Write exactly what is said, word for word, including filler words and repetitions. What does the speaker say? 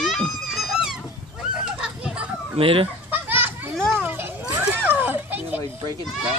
Mira. No. You're like break its back.